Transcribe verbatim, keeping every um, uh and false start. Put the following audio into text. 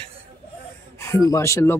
माशाल्लाह।